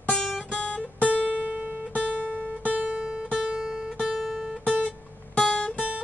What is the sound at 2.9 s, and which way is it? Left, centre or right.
Guitar, centre.